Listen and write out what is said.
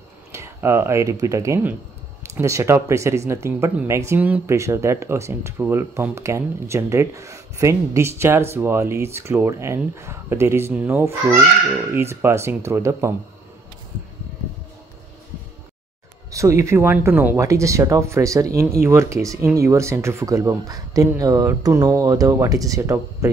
I repeat again, the shutoff pressure is nothing but maximum pressure that a centrifugal pump can generate when discharge valve is closed and there is no flow is passing through the pump. So if you want to know what is the shutoff pressure in your case, in your centrifugal pump, then to know the what is the shutoff